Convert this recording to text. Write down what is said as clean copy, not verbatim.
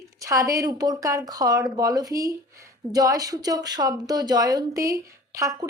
ছাদের উপরকার ঘর বলভী, জয়সূচক শব্দ জয়ন্তী, ঠাকুর।